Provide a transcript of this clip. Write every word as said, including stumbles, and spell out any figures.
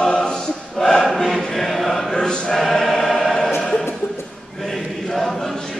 That we can understand. Maybe a